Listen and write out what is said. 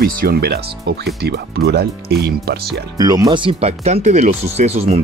Visión veraz, objetiva, plural e imparcial. Lo más impactante de los sucesos mundiales.